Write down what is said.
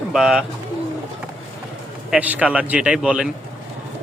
বা ash colour যেটাই বলেন।